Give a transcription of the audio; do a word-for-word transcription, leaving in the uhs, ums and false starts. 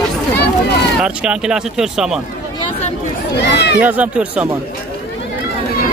Kartoshkaning kilosi to'rt somon. Piyoz ham to'rt somon.